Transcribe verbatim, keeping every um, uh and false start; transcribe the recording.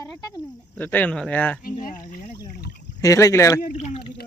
ரெட்டை கண்ணு வலையா? இலைக்கில.